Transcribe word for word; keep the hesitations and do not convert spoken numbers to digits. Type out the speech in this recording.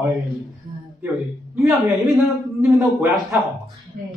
愿意，对不对？你愿不愿意？因为那因为那个国家是太好了。